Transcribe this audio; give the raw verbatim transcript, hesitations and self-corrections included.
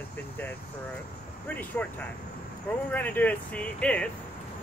Has been dead for a pretty short time. What we're gonna do is see if